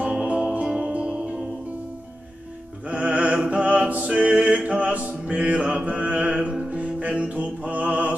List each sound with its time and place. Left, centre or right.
0.2 s music: right
2.9 s music: right